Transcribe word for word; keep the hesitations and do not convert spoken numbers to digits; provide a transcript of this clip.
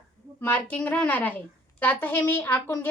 Marking राहणार आहे. तर आता हे मी आखून.